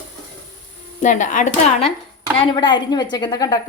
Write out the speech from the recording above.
ഇതുണ്ട്. അടുത്താണ് ഞാനിവിടെ അരിഞ്ഞു വെച്ചേക്കുന്നത് കണ്ടോ.